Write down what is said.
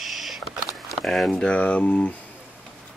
And